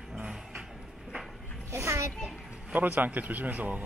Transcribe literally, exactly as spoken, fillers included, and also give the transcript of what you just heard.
어. 계산할게. 떨어지지 않게 조심해서 먹어.